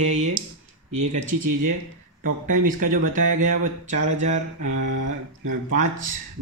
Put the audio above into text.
है ये एक अच्छी चीज़ है। टॉक टाइम इसका जो बताया गया वो 4005।